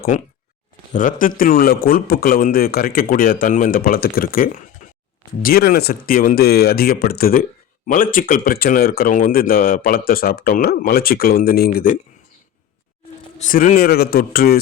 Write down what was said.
இருக்கும். ரத்தத்தில் உள்ள கொழுப்புக்களை வந்து கரைக்கக்கூடிய தன்மை இந்த பழத்துக்கு இருக்குது. ஜீரண சக்தியை வந்து அதிகப்படுத்துது. மலச்சிக்கல் பிரச்சனை இருக்கிறவங்க வந்து இந்த பழத்தை சாப்பிட்டோம்னா மலச்சிக்கல் வந்து நீங்குது. சிறுநீரக தொற்று,